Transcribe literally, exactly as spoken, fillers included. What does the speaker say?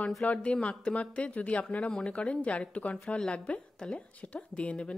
Cornflour দিয়ে মাখতে মাখতে যদি আপনারা মনে করেন যে আরেকটু কর্নফ্লাওয়ার লাগবে, তাহলে সেটা দিয়ে নেবেন।